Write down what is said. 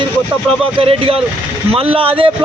కొత్త ప్రభాకర్ రెడ్డి గారు మళ్ళా అదే.